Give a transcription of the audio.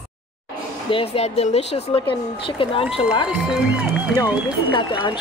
There's that delicious looking chicken enchilada soup. No, this is not the